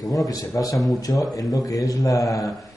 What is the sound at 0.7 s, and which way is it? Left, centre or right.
Speech, centre.